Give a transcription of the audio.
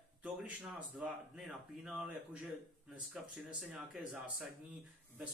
To, když nás 2 dny napínal, jakože dneska přinese nějaké zásadní bez